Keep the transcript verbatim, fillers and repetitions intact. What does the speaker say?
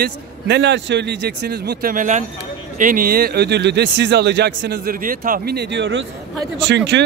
Neler söyleyeceksiniz? Muhtemelen en iyi ödülü de siz alacaksınızdır diye tahmin ediyoruz. Hadi bakalım. Çünkü